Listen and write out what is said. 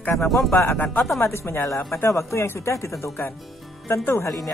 Karena pompa akan otomatis menyala pada waktu yang sudah ditentukan. Tentu hal ini